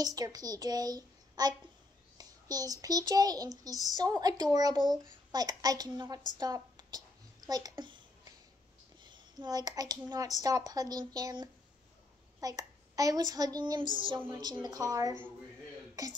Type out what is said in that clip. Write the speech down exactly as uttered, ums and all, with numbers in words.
Mister P J. I, he's P J and he's so adorable. Like, I cannot stop, like, like, I cannot stop hugging him. Like, I was hugging him so much in the car 'cause